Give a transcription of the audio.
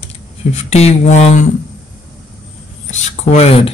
51 squared.